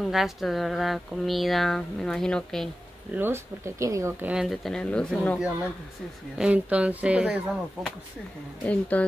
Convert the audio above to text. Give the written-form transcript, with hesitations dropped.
Gastos, ¿verdad? Comida, me imagino que luz, porque aquí digo que deben de tener luz, ¿o no? Definitivamente, sí, sí. Entonces, Sí, pues ahí están los focos, sí. Entonces.